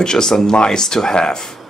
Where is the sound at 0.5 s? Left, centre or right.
Left.